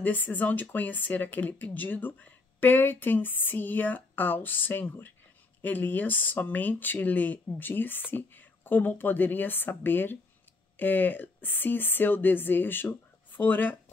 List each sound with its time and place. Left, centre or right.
0.0 s speech: left